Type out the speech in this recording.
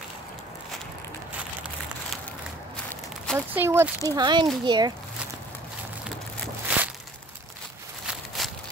Let's see what's behind here.